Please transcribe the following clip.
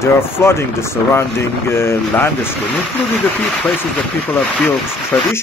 They are flooding the surrounding landscape, including the few places that people have built traditionally.